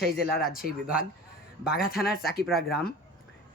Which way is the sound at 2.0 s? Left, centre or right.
Centre.